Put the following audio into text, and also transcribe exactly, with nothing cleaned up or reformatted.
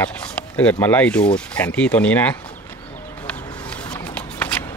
ถ้าเกิดมาไล่ดูแผนที่ตัวนี้นะ